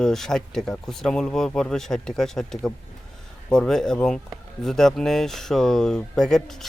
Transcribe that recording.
60 টাকা, খুচরা মূল্য পড়বে 60 টাকা, 60 টাকা পড়বে। এবং যদি আপনি প্যাকেট